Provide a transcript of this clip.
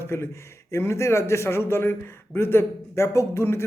ফেলে। এমনিতেই রাজ্যের শাসক দলের বিরুদ্ধে ব্যাপক দুর্নীতির।